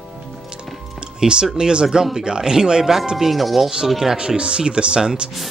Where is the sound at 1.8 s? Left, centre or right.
Centre.